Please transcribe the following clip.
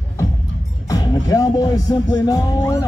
And the Cowboys simply known